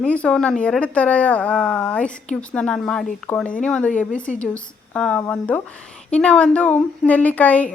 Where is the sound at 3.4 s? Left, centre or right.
Left.